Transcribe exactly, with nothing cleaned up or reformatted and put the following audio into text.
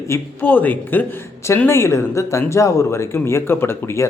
இப்போதைக்கு சென்னையிலிருந்து தஞ்சாவூர் வரைக்கும் இயக்கப்படக்கூடிய.